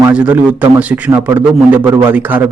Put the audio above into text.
ಸಮಾಜದಲ್ಲಿ ಉತ್ತಮ ಶಿಕ್ಷಣ ಪಡೆದು ಮುಂದೆ ಬರುವ ಅಧಿಕಾರ.